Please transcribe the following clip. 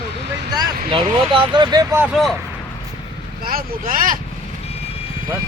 લડવો તો આવતો બે પાછો. કાળ મોઢા. બસ.